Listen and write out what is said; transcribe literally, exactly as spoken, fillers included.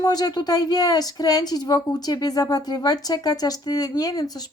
Może tutaj, wiesz, kręcić wokół ciebie, zapatrywać, czekać, aż ty, nie wiem, coś.